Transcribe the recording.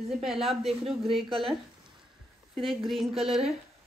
जैसे पहला आप देख रहे हो ग्रे कलर, फिर एक ग्रीन कलर है।